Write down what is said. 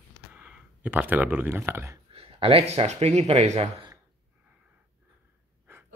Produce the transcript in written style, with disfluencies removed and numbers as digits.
E parte l'albero di Natale. Alexa, spegni presa.